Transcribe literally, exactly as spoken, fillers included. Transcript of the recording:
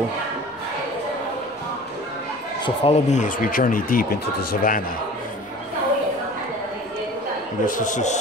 So follow me as we journey deep into the savannah. I guess this is.